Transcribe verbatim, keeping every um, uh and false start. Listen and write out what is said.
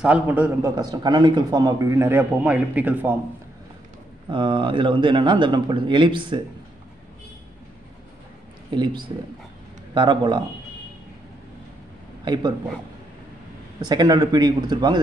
Solve பண்ணுறது ரொம்ப கஷ்டம். கனானிக்கல் ஃபார்ம் அப்படி இப்படி நிறையா போகுமா, எலிப்டிக்கல் ஃபார்ம். இதில் வந்து என்னென்னா இந்த நம்ம ellipse ellipse parabola, hyperbola, second order P D E கொடுத்துருப்பாங்க.